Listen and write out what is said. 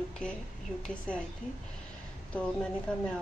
UK से आई थी, तो मैंने कहा मैं।